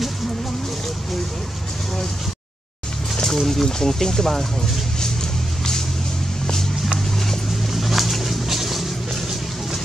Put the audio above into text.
កូនវាកំពុងចេញក្បាលហើយ។